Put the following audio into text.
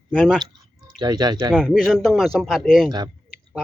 แม่นไหม ใช่ใช่ใช่ มิสเตอร์ต้องมาสัมผัสเอง ครับ